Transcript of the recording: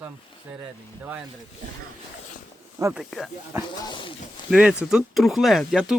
Там всередині. Давай, Андрій. Отака. Дивіться, тут трухле. Я тут.